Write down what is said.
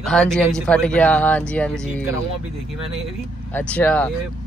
हाँ जी, हाँ जी, फट गया, हाँ जी, हाँ जी। कराऊँ अभी, देखी मैंने ये भी। अच्छा। ये।